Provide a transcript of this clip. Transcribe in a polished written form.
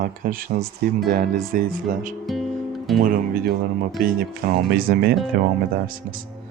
Karşınızdayım değerli izleyiciler. Umarım videolarımı beğenip kanalımı izlemeye devam edersiniz.